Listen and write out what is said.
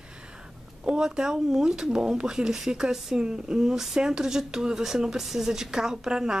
O hotel muito bom, porque ele fica assim no centro de tudo, você não precisa de carro para nada.